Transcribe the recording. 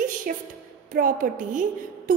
Shift property to